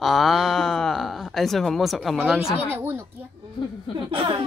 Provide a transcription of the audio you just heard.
Ah, ese famoso camanancio. Tiene uno, ¿qué?